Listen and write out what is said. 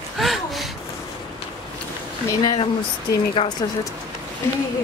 Nii, need on mu tiimikaaslased.